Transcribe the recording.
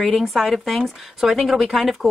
Side of things. So I think it'll be kind of cool.